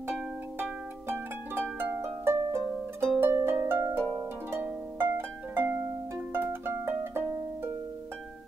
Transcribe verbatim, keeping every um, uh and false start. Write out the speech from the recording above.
(no speech)